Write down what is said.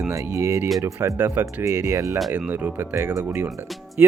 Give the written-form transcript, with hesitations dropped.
ഈ ഏരിയ ഒരു flood affected area അല്ല എന്നൊരു പ്രത്യേകത കൂടിയുണ്ട്. ഈ